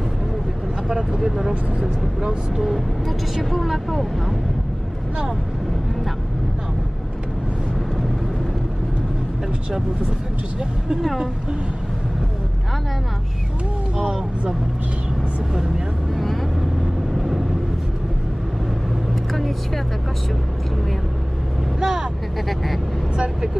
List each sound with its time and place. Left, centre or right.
0.8 s vehicle: centre
3.3 s speech: centre
16.8 s vehicle: centre
21.7 s speech: centre